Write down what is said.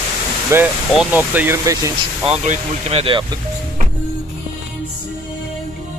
Ve 10.25 inç Android multimedya yaptık.